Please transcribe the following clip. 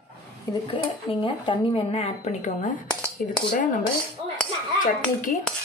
இதுக்கு நீங்கள் தண்ணி வேணுன்னா ஆட் பண்ணிக்கோங்க. இது கூட நம்ம சட்னிக்கு.